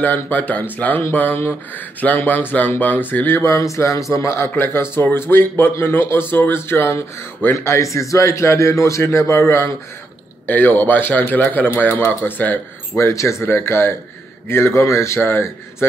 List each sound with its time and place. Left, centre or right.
0.0 s a man's voice: left
3.4 s a man's voice: left
4.6 s speech: left
7.5 s a man's voice: left
10.4 s a man's voice: left
12.9 s speech: left
13.5 s a man's voice: left
15.2 s speech: left